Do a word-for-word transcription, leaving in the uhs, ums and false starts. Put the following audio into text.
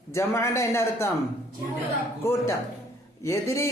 ஜமாண்டா என்ன அர்த்தம்? கூட்டம். எதிரி.